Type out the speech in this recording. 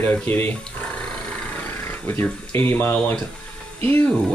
Kitty. With your 80-mile long Ew.